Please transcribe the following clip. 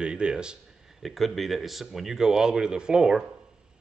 Be this. It could be that when you go all the way to the floor,